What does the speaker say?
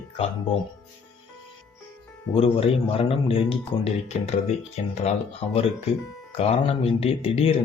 காண்போம். ஒருவரை மரணம் நெருங்கிக் கொண்டிருக்கின்றது என்றால் அவருக்கு காரணமின்றி திடீரென்று.